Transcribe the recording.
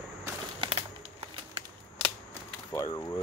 Firewood.